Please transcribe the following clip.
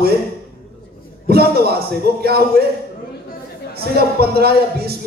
हुए? बुलंद आवाज से, वो क्या हुए? सिर्फ 15 या 20।